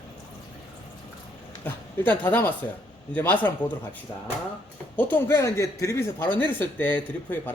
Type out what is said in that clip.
자, 일단 다 담았어요. 이제 맛을 한번 보도록 합시다. 보통 그냥 이제 드립에서 바로 내렸을 때 dripper에 바로.